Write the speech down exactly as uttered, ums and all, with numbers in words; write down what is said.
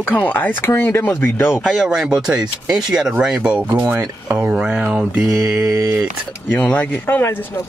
Cone ice cream? That must be dope. How your rainbow taste? And she got a rainbow going around it. You don't like it? I don't like this snow.